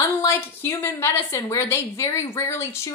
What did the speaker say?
Unlike human medicine, where they very rarely chew